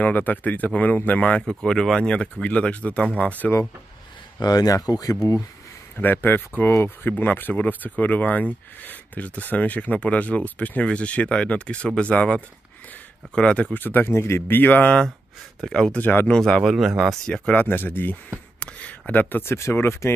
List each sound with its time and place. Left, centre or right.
0.0 s speech: left
1.5 s speech: centre
4.4 s speech: left
5.9 s speech: left
13.7 s speech: left; by 16.0 s centre
16.0 s speech: left
16.3 s speech: centre
16.6 s speech: centre
17.3 s speech: centre